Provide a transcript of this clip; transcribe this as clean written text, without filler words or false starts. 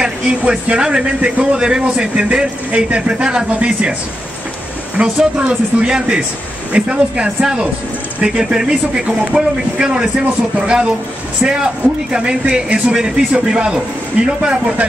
Incuestionablemente cómo debemos entender e interpretar las noticias. Nosotros los estudiantes estamos cansados de que el permiso que como pueblo mexicano les hemos otorgado sea únicamente en su beneficio privado y no para fortalecer.